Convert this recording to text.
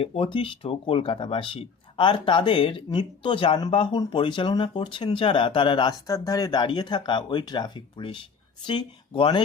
অতিষ্ঠ কলকাতাবাসী। আর তাদের নিত্য যানবাহন পরিচালনা করছেন যারা, তারা রাস্তার ধারে দাঁড়িয়ে থাকা ওই ট্রাফিক পুলিশ। শ্রী গণেশ।